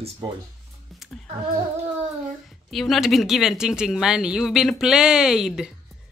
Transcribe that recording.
This boy. You've not been given ting ting money. You've been played.